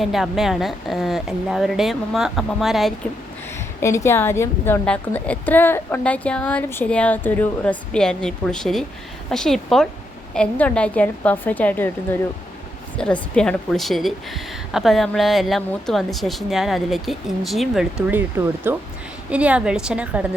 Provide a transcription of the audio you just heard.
എന്റെ അമ്മയാണ്. എല്ലാവരുടെയും അമ്മമാരായിരിക്കും. എനിക്ക് ആദ്യം ഇതുണ്ടാക്കുന്ന, എത്ര ഉണ്ടാക്കിയാലും ശരിയാകാത്തൊരു റെസിപ്പിയായിരുന്നു ഈ പുളിശ്ശേരി. പക്ഷേ ഇപ്പോൾ എന്തുണ്ടാക്കിയാലും പെർഫെക്റ്റായിട്ട് കിട്ടുന്നൊരു റെസിപ്പിയാണ് പുളിശ്ശേരി. അപ്പോൾ അത് നമ്മൾ എല്ലാം മൂത്ത് വന്ന ശേഷം ഞാൻ അതിലേക്ക് ഇഞ്ചിയും വെളുത്തുള്ളിയും ഇട്ട് കൊടുത്തു. ഇനി ആ വെളിച്ചെണ്ണ കിടന്ന്.